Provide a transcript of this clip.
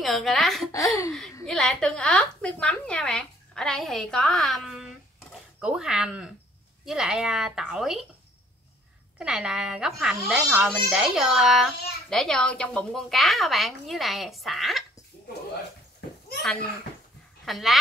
Ngược rồi đó. Với lại tương ớt, nước mắm nha bạn. Ở đây thì có củ hành với lại tỏi. Cái này là gốc hành để hồi mình để vô trong bụng con cá các bạn, với lại sả, hành lá.